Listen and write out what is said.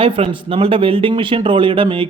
hi friends, നമ്മളുടെ welding machine ട്രോളിയുടെ make